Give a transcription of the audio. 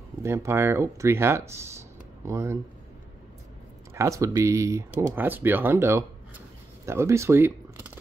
Vampire. Oh, 3 hats. 1. Hats would be, oh, hats would be a hundo. That would be sweet.